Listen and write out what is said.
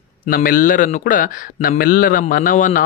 ನಮ್ಮೆಲ್ಲರನ್ನು ಕೂಡ ನಮ್ಮೆಲ್ಲರ ಮನವನ್ನು.